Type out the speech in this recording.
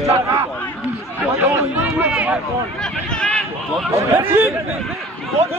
Left wing.